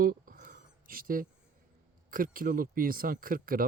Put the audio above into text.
İşte 40 kiloluk bir insan 40 gram.